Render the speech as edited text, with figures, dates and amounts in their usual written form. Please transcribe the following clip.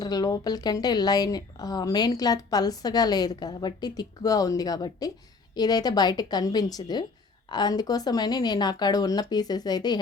లోపలికంటే line main cloth పల్సగా లేదు కాబట్టి, థిక్గా ఉంది కాబట్టి ఇదైతే బయటకు కనిపించదు. అందుకోసమని నేను అక్కడ ఉన్న పీసెస్ అయితే.